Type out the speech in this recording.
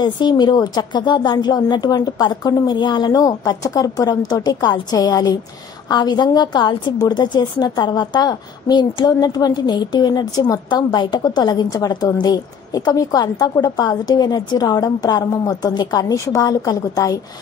మీరు చక్కగా దాంట్లో ఉన్నటువంటి 11 మిరియాలను పచ్చకర్పూరంతో కాల్చేయాలి. ఆ విధంగా కాల్చి బురద చేసిన తర్వాత మీ ఇంట్లో ఉన్నటువంటి నెగిటివ్ ఎనర్జీ మొత్తం బయటకు తొలగించబడుతుంది. ఇక మీకు అంతా కూడా పాజిటివ్ ఎనర్జీ రావడం ప్రారంభమవుతుంది. అన్ని శుభాలు కలుగుతాయి.